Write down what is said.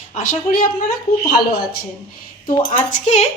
আশা করি আপনারা খুব ভালো আছেন। তো আজকে